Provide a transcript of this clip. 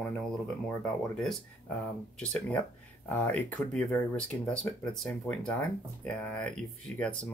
Want to know a little bit more about what it is, just hit me up. It could be a very risky investment, but at the same point in time, if you got some